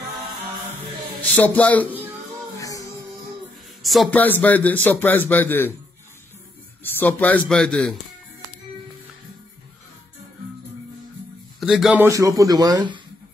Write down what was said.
Supply, surprise birthday, surprise birthday, surprise birthday. The grandma should open the wine.